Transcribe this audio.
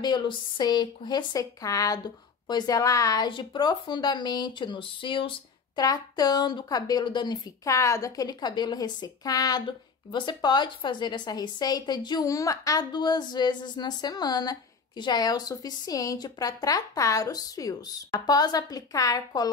Cabelo seco, ressecado, pois ela age profundamente nos fios, tratando o cabelo danificado, aquele cabelo ressecado. Você pode fazer essa receita de 1 a 2 vezes na semana, que já é o suficiente para tratar os fios. Após aplicar, coloque